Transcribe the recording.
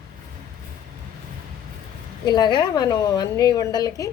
ఇలాగా మనం అన్ని ఉండలకి.